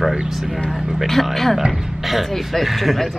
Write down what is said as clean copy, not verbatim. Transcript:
Throats and we're a bit tired, but Drink loads of